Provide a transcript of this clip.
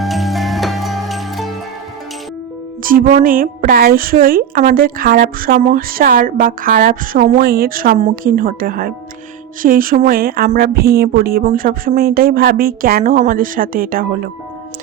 জীবনে প্রায়শই আমাদের খারাপ সমস্যার বা খারাপ সময়ের সম্মুখীন হতে হয়। সেই সময়ে আমরা ভেঙে পড়ি এবং সবসময় এটাই ভাবি, কেন আমাদের সাথে এটা হলো।